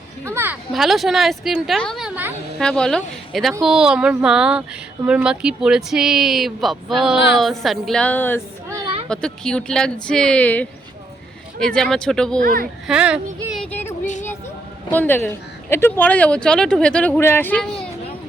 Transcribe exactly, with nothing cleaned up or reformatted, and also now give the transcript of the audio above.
ভালো শোনা আইসক্রিমটা। হ্যাঁ বলো। এ দেখো আমার মা, আমার মা কি পরেছে, বাবা সানগ্লাস, কত কিউট লাগছে। এই যে আমার ছোট বোন। হ্যাঁ কোন জায়গায়? একটু পরে যাবো, চলো একটু ভেতরে ঘুরে আসি।